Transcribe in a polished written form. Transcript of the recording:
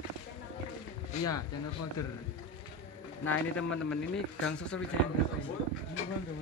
Iya, channel folder. Nah, ini teman-teman, ini Gang Sosrowijayan berapa ini?